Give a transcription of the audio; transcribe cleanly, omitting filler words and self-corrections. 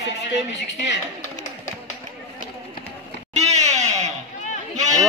16. 16. Yeah.